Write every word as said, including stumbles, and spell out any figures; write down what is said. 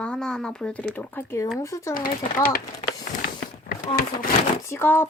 하나하나 보여드리도록 할게요. 영수증을 제가 아 제가 방금 지갑.